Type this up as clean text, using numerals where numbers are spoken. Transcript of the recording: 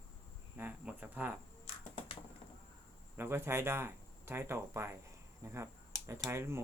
นะหมดสภาพ เราก็ใช้ได้ใช้ต่อไปนะครับแต่ใช้หมด